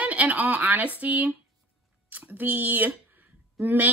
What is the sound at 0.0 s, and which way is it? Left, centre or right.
A woman's voice, right.